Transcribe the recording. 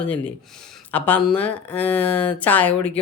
പറഞ്ഞില്ലേ. അപ്പം അന്ന് ചായ കുടിക്കും.